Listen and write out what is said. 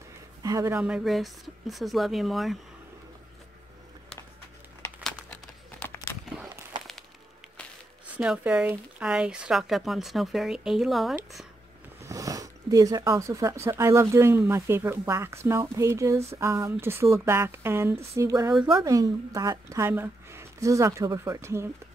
I have it on my wrist. It says love you more. Snow Fairy. I stocked up on Snow Fairy a lot. These are also fun. So I love doing my favorite wax melt pages, just to look back and see what I was loving that time. This is October 14th.